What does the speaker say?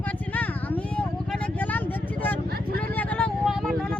পারছি না। আমি ওখানে গেলাম, দেখছি যে তুলে নিয়ে গেল। ও আমার ননদ।